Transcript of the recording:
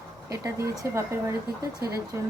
এটা দিয়েছে বাপের বাড়ি থেকে ছেলের জন্য।